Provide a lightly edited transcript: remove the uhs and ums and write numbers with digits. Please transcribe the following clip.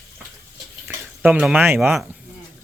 ต้มหน่อไม้บ่ แม่น